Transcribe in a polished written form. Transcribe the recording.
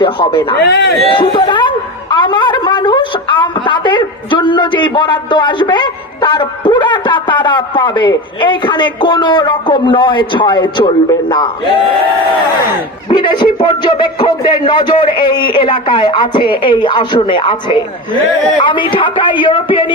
হবে না। সুতরাং আমার মানুষ তাদের জন্য যেই বরাদ্দ আসবে তার পুরাটা তারা পাবে। এইখানে কোন রকম 9-6 চলবে না। বিদেশি পর্যবেক্ষকদের নজর এই এলাকায় আছে, এই আসনে আছে। আমি ঢাকা ইউরোপিয়ান।